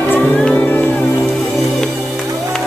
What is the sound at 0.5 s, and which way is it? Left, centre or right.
Music, left.